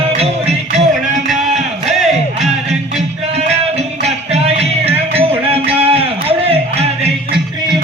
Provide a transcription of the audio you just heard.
ஊரி கோலமா, அதன் சுற்றளவும் 10,000 மூலமா, அதை சுற்றி.